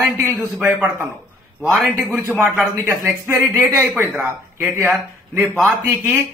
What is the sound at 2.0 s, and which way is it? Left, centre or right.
A man's voice, right.